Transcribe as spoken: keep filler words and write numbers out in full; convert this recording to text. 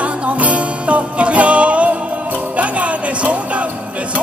のいくよ。だがね、そうだね。